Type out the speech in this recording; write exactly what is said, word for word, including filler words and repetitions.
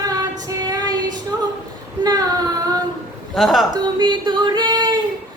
কাছে আইসো না। আহা। তুমি দূরে।